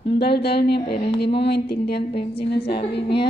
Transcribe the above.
Ang daldal niya pero hindi mo maintindihan pa yung sinasabi niya.